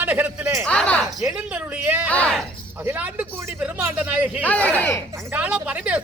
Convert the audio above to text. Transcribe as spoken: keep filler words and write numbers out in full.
நகரத்திலே எழுந்தருளிய அகிலாண்டு கோடி பெருமாண்ட நாயகி அங்காள பரமேஸ்வரி.